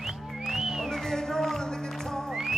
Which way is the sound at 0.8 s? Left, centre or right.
Centre.